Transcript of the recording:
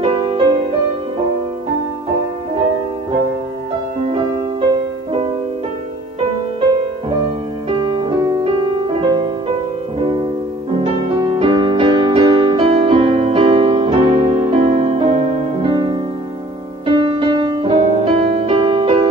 (no speech)